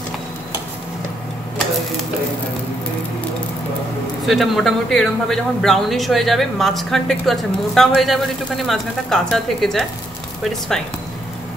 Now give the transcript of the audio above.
So এটা মোটামুটি এরমভাবে যখন ব্রাউনিশ হয়ে যাবে, মাঝখানটা একটু আছে মোটা হয়ে যাবে, একটুখানি মাঝখানটা কাঁচা থেকে যায়, but it's fine.